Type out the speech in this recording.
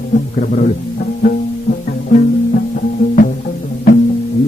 O kɛra Barawele.